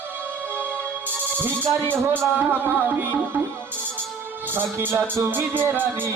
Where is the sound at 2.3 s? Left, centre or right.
Right.